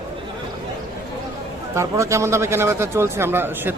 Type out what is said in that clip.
তারপরে কেমন দামে কেনাবেচা চলছে আমরা সে।